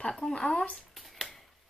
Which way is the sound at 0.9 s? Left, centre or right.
Centre.